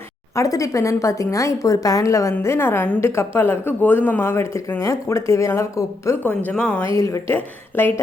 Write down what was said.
அடுத்த டிப் என்னென்னு பார்த்தீங்கன்னா, இப்போ ஒரு பேனில் வந்து நான் 2 கப் அளவுக்கு கோதுமை மாவு எடுத்துருக்கேங்க. கூட தேவையான அளவுக்கு உப்பு, கொஞ்சமாக ஆயில் விட்டு லைட்டாக.